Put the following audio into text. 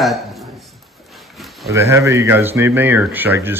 Are they heavy? You guys need me, or should I just